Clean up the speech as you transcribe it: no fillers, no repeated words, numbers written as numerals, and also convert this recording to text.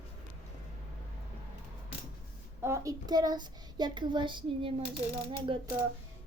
O, i teraz jak właśnie nie ma zielonego, to